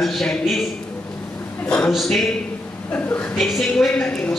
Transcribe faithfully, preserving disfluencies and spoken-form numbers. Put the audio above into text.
Villa Inés. Usted, dése cuenta que.